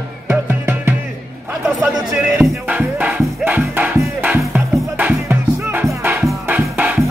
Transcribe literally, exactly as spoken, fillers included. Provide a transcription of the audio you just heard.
Eu tiriri, a dança do tiriri, eu eu tiriri, a dança do tiriri, chuta!